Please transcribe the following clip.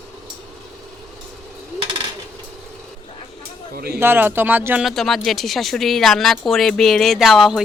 ধরো, তোমার জন্য তোমার জেঠি শাশুড়ি রান্না করে বেড়ে দেওয়া।